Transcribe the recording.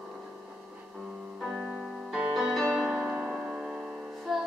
From